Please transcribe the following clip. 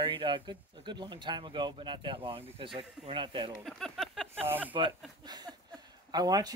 Married a good long time ago, but not that long because we're not that old. But I want you.